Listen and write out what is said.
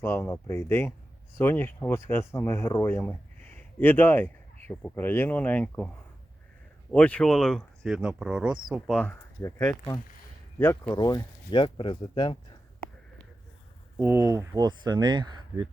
Славно прийди сонячно воскресними героями і дай, щоб Україну неньку очолив згідно пророцтва УПА, як гетьман, як король, як президент у восени.